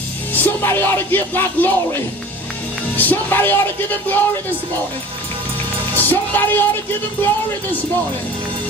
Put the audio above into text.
Somebody ought to give God glory. Somebody ought to give him glory this morning. Somebody ought to give him glory this morning.